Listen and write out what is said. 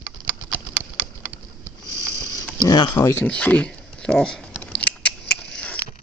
Yeah, all you can see. It's all.